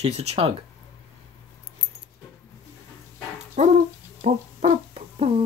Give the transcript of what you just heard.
She's a chug.